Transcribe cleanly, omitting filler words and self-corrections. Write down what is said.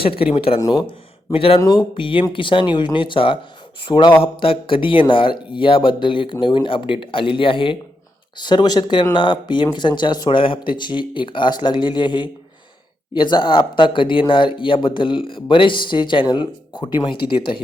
शेतकरी मित्रांनो, PM किसान योजनेचा 16वा हप्ता कधी येणार याबद्दल एक नवीन अपडेट आलेली आहे. सर्व शेतकऱ्यांना PM किसानच्या 16व्या हप्त्याची एक आस लागलेली आहे. याचा हप्ता कधी येणार याबद्दल बरेचसे चॅनल खोटी माहिती देत आहेत.